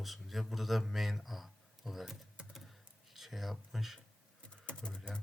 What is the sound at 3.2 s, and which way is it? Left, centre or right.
Speech, centre.